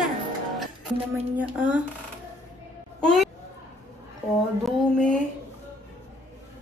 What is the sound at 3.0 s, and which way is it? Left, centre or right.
Speech, centre.